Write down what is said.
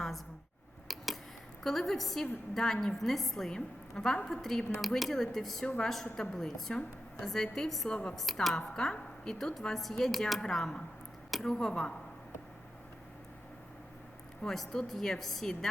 Назву. Коли ви всі дані внесли, вам потрібно виділити всю вашу таблицю, зайти в слово "вставка", і тут у вас є діаграма кругова. Ось тут є всі дані.